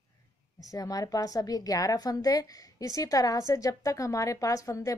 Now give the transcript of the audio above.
जैसे हमारे पास अब ये 11 फंदे, इसी तरह से जब तक हमारे पास फंदे।